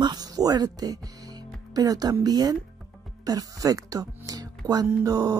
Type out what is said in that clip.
Más fuerte, pero también perfecto. Cuando